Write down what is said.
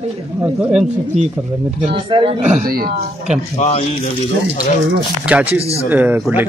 हाँ, तो MCP कर रहे हैं, मेडिकल कैंप। क्या चीज़ को लेकर?